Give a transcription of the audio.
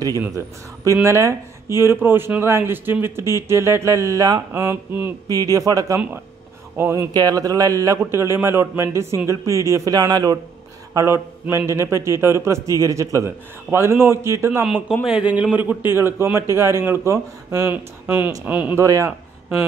ഇരിക്കുന്നത്. അപ്പോൾ ഇന്നലെ ഈ ഒരു പ്രൊവിഷണൽ റാങ്ക് ലിസ്റ്റും വിത്ത് ഡീറ്റെയിൽഡ് ആയിട്ടുള്ള എല്ലാ PDF അടക്കം കേരളത്തിലുള്ള എല്ലാ കുട്ടികളുടെയും അലോട്ട്മെൻറ്റ് സിംഗിൾ PDFിലാണ് അലോട്ട്മെൻറ്റിനെ പറ്റിയിട്ട് അവർ പ്രസിദ്ധീകരിച്ചിട്ടുള്ളത്. അപ്പോൾ അതിൽ നോക്കിയിട്ട് നമുക്കും ഏതെങ്കിലും ഒരു കുട്ടികൾക്കോ മറ്റു കാര്യങ്ങൾക്കോ എന്താ പറയുക.